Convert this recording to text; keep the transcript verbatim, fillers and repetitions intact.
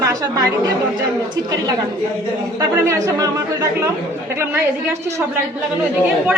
বাসার বাইরে দিয়ে দরজা ছিটকারি লাগানো। তারপরে আমি আসে মা মা করে ডাকলাম, দেখলাম না, এদিকে আসছে, সব লাইট লাগানো এদিকে। পরে।